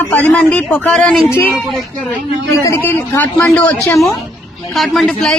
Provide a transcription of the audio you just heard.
10 మంది పొఖారా నుంచి ఇక్కడికి కాఠ్మండు వచ్చాము. కాఠ్మండు ఫ్లైట్.